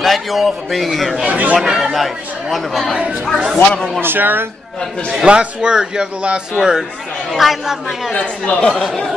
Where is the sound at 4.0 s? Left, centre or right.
Right.